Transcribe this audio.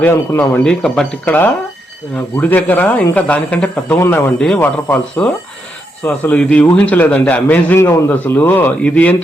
అనుకున్నామండి. బట్ ఇక్కడ గుడి దగ్గర ఇంకా దానికంటే పెద్దగా ఉన్నామండి water falls. So అసలు ఇది ఊహించలేదండి, అమేజింగ్ గా ఉంది అసలు. ఇది.